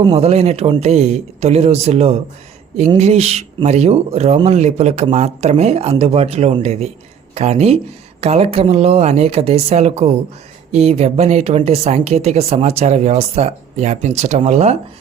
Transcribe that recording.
మొదలైనటువంటి తొలి రోజుల్లో ఇంగ్లీష్ మరియు రోమన్ లిపులకు మాత్రమే అందుబాటులో ఉండేది. కానీ కాలక్రమంలో అనేక దేశాలకు ఈ వెబ్ అనేటువంటి సాంకేతిక సమాచార వ్యవస్థ వ్యాపించటం వల్ల.